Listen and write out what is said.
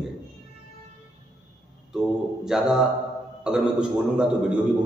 है। तो ज़्यादा अगर मैं कुछ बोलूँगा तो वीडियो भी बहुत।